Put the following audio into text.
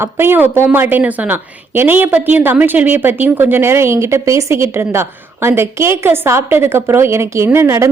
அப்பயும் அவ போகமாட்டேன்னு சொன்னான். என்னைய பத்தியும் தமிழ்ச்செல்வியை பத்தியும் கொஞ்ச நேரம் என்கிட்ட பேசிக்கிட்டு இருந்தா. அந்த கேக்கை சாப்பிட்டதுக்கு அப்புறம் எனக்கு என்ன